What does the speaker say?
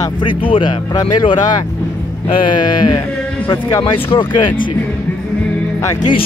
fritura, para melhorar, para ficar mais crocante. Aqui.